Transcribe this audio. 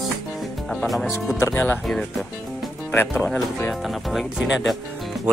apa namanya skuternya lah gitu tuh. Retronya lebih kelihatan, apalagi di sini ada.